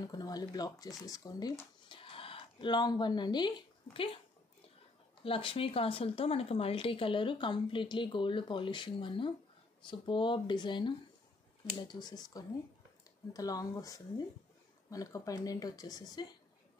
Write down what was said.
అనుకున్న వాళ్ళు బ్లాక్ చేసేసుకోండి. లాంగ్ వన్ అండి. ఓకే, లక్ష్మీ కాసులతో మనకి multi colour, completely gold polishing one, superb design. ఇలా చూసేసుకొని ఇంత లాంగ్ వస్తుంది మనకు పెండెంట్ వచ్చేసేసి.